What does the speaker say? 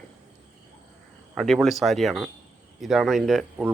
അടിപൊളി സാരിയാണ്. ഇതാണ് അതിന്റെ.